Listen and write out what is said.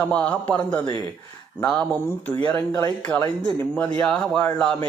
பறந்தது. நாமும் துயரங்களை களைந்து நிம்மதியாக வாழலாமே.